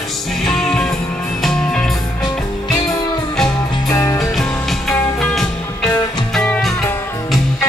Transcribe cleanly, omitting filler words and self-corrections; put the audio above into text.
See.